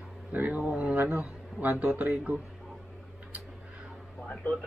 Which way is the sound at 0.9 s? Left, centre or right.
Right.